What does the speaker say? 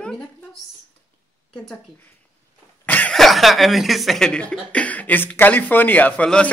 Minneapolis, Kentucky. Emily said it. It's California, for Los.